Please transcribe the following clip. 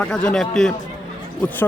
এলাকা যেন একটি উৎসব।